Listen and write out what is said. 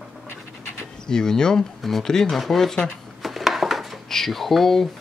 И в нем внутри находится чехол.